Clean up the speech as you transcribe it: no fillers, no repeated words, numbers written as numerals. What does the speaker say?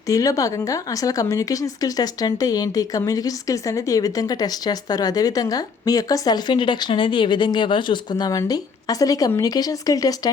దీనిలో భాగంగా అసలు communication skill test అంటే ఏంటి, కమ్యూనికేషన్ స్కిల్స్ అనేది ఏ విధంగా టెస్ట్ చేస్తారు, అదేవిధంగా మీ యొక్క సెల్ఫ్ ఇంట్రడక్షన్ అనేది ఏ విధంగా ఇవ్వాలో చూసుకుందామండి. అసలు ఈ communication skill test.